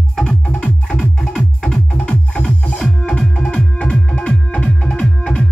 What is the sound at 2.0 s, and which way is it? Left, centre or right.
Music, left.